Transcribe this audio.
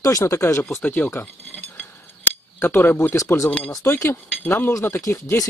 Точно такая же пустотелка, которая будет использована на стойке. Нам нужно таких 10